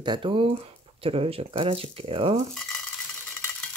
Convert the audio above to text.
여기다도 복투를 좀 깔아줄게요.